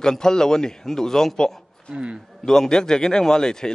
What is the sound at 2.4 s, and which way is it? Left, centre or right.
A man's voice, centre.